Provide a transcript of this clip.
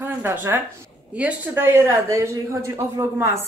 Kalendarze. Jeszcze daję radę, jeżeli chodzi o vlogmasy.